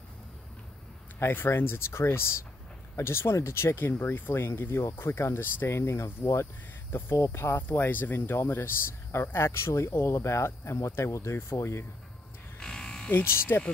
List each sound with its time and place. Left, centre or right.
1.2 s speech: left
1.9 s speech: left
5.8 s speech: left
6.9 s speech: left
7.7 s speech: left
11.3 s speech: left
12.5 s electric shaver: centre
13.2 s speech: left